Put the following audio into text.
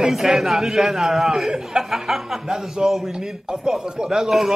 Turn around. That is all we need. Of course, of course. That's all.